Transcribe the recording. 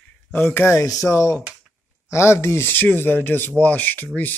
Okay, so I have these shoes that I just washed recently.